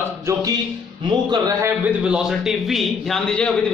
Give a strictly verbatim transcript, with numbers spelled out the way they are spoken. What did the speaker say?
जो कि मूव कर रहा है with velocity v, ध्यान दीजिएगा, विद।